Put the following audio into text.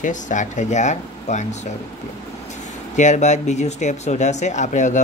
છે 60,500 રૂપિયા. ત્યારબાદ બીજું સ્ટેપ શોધાશે. આપણે અગાઉ.